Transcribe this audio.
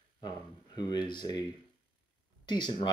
Who is a decent